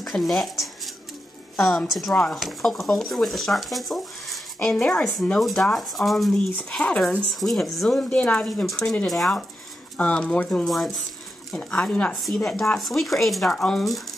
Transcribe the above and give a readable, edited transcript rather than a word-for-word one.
Connect to draw, poke a hole through with a sharp pencil. And there is no dots on these patterns. We have zoomed in. I've even printed it out more than once, and I do not see that dot. So we created our own.